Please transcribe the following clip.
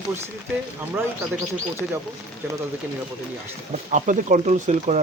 পরিস্থিতিতে আমরাই তাদের কাছে পৌঁছে যাব, যেন তাদেরকে নিরাপদে নিয়ে আসতে পারি। আপনাদের কন্ট্রোল সেল করা।